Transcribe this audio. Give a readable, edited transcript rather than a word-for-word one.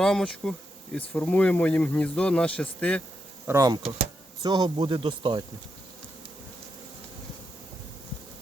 Рамочку і сформуємо їм гніздо на 6 рамках. Цього буде достатньо.